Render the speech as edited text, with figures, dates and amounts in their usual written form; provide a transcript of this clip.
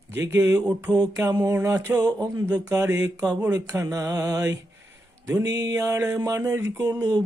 জেগে ওঠো, কেমন আছো অন্ধকারে কবরখানায়। দুনিয়ার মানুষগুলো।